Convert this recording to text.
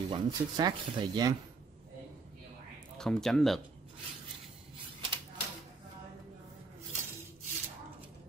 Vẫn xước sát theo thời gian, không tránh được.